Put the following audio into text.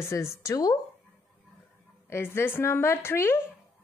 This is 2. Is this number 3?